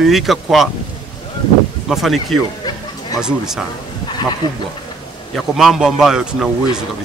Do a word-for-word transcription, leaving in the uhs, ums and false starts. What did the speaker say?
Kwa mafanikio mazuri sana makubwa. Yako mambo ambayo tuna uwezo kabisa.